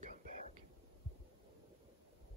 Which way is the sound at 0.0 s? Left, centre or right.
Right.